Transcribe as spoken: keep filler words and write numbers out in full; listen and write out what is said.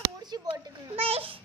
முடிச்சு போட்டுக்கணும்.